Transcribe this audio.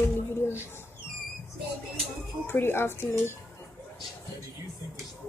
The video pretty often.